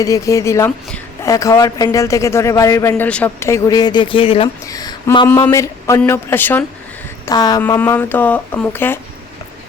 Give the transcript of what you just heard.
দেখিয়ে দিলাম, খাওয়ার প্যান্ডেল থেকে ধরে বাড়ির প্যান্ডেল সবটাই ঘুরিয়ে দেখিয়ে দিলাম। মাম্মামের অন্নপ্রাশন, তা মাম্মাম তো মুখে।